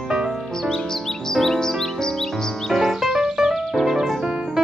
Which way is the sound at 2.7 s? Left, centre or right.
Centre.